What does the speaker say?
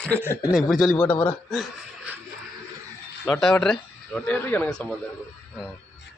என்ன இப்படி சொல்லி போட்ட போகிற? லொட்டா விட்ரு. ரொட்டேட்டருக்கு எனக்கு சம்மந்தம் இருக்குது. ம்.